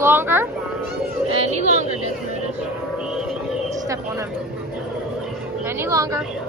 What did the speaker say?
Longer. Any longer, Desmodus. Step on him. Any longer.